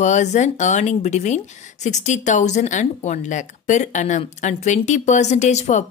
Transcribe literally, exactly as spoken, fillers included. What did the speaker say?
Person earning between sixty thousand and one lakh per annum and twenty percentage for.